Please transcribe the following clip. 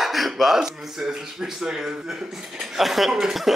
Was? Sesselspielzeug.